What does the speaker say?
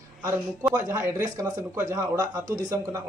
ᱟᱨ ᱱᱩᱠᱩᱣᱟᱜ ᱡᱟᱦᱟᱸ ᱮᱰᱨᱮᱥ ᱠᱟᱱᱟ ᱥᱮ ᱱᱩᱠᱩᱣᱟᱜ ᱡᱟᱦᱟᱸ ᱚᱲᱟᱜ ᱟᱹᱛᱩ ᱫᱤᱥᱚᱢ ᱠᱟᱱᱟ,